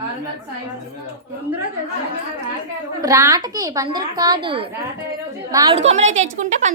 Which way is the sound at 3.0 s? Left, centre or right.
Centre.